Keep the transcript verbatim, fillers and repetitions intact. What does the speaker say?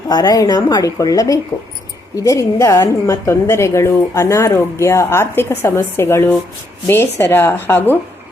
ಪಾರಾಯಣ ಮಾಡಿಕೊಳ್ಳಬೇಕು. ಇದರಿಂದ ನಿಮ್ಮ ತೊಂದರೆಗಳು, ಅನಾರೋಗ್ಯ, ಆರ್ಥಿಕ ಸಮಸ್ಯೆಗಳು, ಬೇಸರ ಹಾಗೂ.